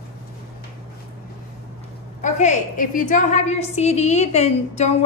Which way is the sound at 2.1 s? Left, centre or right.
Left.